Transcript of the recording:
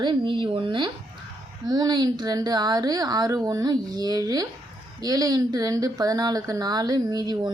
மீதி 1. 3 into 2 6, 6 1 7. 7 into 2 14க்கு 4, மீதி 1.